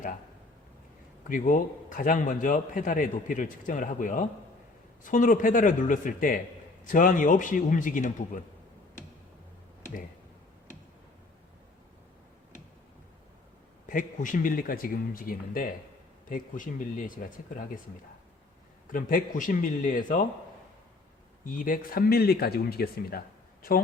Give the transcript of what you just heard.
그리고 가장 먼저 페달의 높이를 측정을 하고요. 손으로 페달을 눌렀을 때 저항이 없이 움직이는 부분. 네. 190mm까지 지금 움직이는데 190mm에 제가 체크를 하겠습니다. 그럼 190mm에서 203mm까지 움직였습니다. 총